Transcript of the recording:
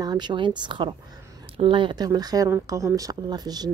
غنمشيو غير نتسخروا. الله يعطيهم الخير ونلقاوهم ان شاء الله في الجنة.